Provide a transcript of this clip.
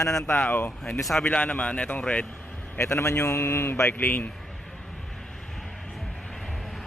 Ng tao. And sa kabila naman, itong red, ito naman yung bike lane.